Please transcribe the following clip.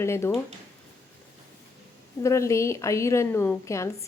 ಒಳ್ಳೆಯದು. ಇದರಲ್ಲಿ iron, calcium.